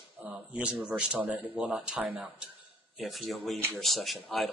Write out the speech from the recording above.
Using reverse telnet, it will not time out if you leave your session idle.